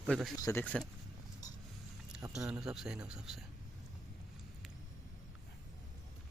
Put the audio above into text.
ওই পাশে দেখছেন আপনারা, এনে চাপছে, এনেও চাপছে।